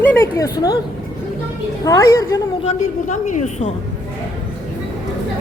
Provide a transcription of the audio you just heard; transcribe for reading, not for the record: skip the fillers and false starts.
Ne bekliyorsunuz? Hayır canım, oradan değil, buradan biliyorsun.